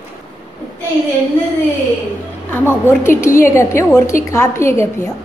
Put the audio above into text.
இது என்னது? ஆமாம், ஒருத்தி டீயை கேட்பியோ, ஒருத்தி காப்பியை கேட்பியோ.